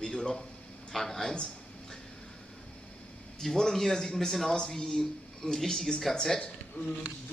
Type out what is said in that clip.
Videolog, Tag 1. Die Wohnung hier sieht ein bisschen aus wie ein richtiges KZ. Die